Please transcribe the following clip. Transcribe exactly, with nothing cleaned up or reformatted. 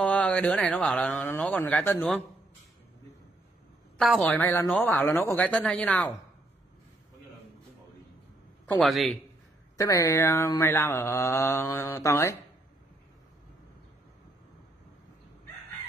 Cái đứa này nó bảo là nó còn gái tân đúng không? Tao hỏi mày là nó bảo là nó còn gái tân hay như nào? Không có gì. Thế mày mày làm ở tầng ấy?